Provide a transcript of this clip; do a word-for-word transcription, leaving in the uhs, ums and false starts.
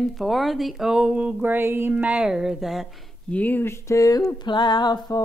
For the old gray mare that used to plow for.